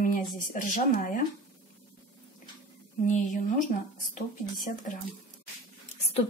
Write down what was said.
У меня здесь ржаная. Мне ее нужно 150 грамм. 100.